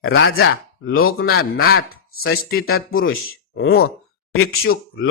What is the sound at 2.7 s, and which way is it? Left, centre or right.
Speech, left.